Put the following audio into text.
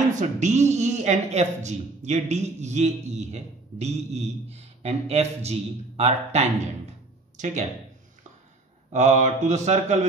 DE and FG, ये D ये E है, DE and FG are tangent, ठीक है, to the circle.